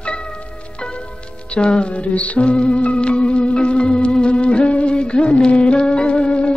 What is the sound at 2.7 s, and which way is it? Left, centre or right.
Music, left.